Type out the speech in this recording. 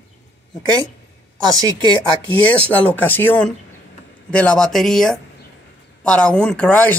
¿Ok? Así que aquí es la locación de la batería para un Chrysler.